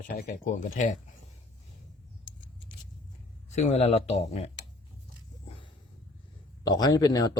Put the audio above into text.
ใช้ไขควงกระแทก ซึ่งเวลาเราตอกเนี่ย ตอกให้เป็นแนวต